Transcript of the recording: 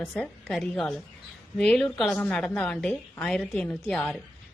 அரசர் கரிகாலர். வேலூர் கலகம் நடந்த ஆண்டு 1806.